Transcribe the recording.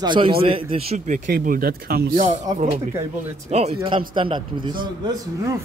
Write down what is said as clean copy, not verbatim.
So there should be a cable that comes. Yeah, I've got the cable. It comes standard with this. So this roof.